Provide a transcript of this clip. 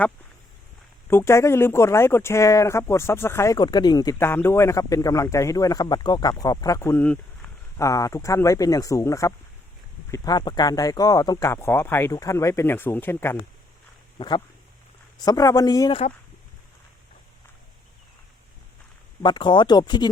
ครับ ถูกใจก็อย่าลืมกดไลค์กดแชร์นะครับ กด Subscribe กดกระดิ่งติดตามด้วยนะครับ เป็นกำลังใจให้ด้วยนะครับ บัตรก็กลับขอบพระคุณ ทุกท่านไว้เป็นอย่างสูงนะครับ ผิดพลาดประการใดก็ต้องกราบขออภัยทุกท่านไว้เป็นอย่างสูงเช่นกัน นะครับ สำหรับวันนี้นะครับ บัตรขอจบที่ดิน